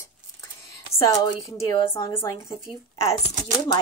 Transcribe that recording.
So you can do as long as length as you would like.